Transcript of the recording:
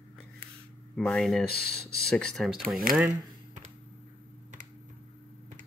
Minus 6 times 29.